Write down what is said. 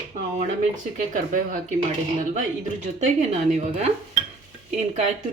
ಒಣಮೆಣ್ಸಿನ್ಕಾಯಿ ಕರಿಬೇವು ಹಾಕಿ ಮಾಡಿದ್ನಲ್ವ, ಇದ್ರ ಜೊತೆಗೆ ನಾನಿವಾಗ ಏನು ಕಾಯಿ.